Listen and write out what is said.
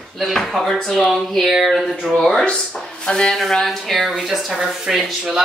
Little cupboards along here and the drawers. And then around here we just have our fridge. Well,